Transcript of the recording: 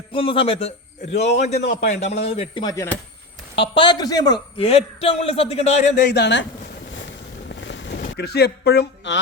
വെക്കുന്ന സമയത്ത് രോഗം ചെന്ന പപ്പായ ഉണ്ട്, നമ്മളത് വെട്ടി മാറ്റിയാണേ. പപ്പായ കൃഷി ചെയ്യുമ്പോൾ ഏറ്റവും കൂടുതൽ ശ്രദ്ധിക്കേണ്ട കാര്യം ദേ ഇതാണ്. കൃഷി എപ്പോഴും.